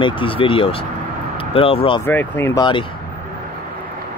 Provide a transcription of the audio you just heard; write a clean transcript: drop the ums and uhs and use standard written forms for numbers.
Make these videos. But overall, very clean body.